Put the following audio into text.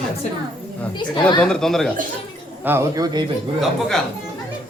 తొందర తొందర తొందరగా. ఓకే ఓకే, అయిపోయింది.